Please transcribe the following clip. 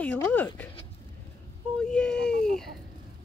Hey, look. Oh, yay.